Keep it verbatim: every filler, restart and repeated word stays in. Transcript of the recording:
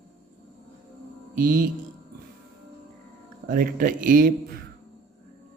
ই, আর একটা এফ।